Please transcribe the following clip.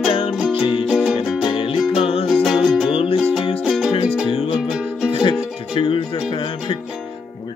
Bound to change, and a barely plausible excuse turns to the fabric. We're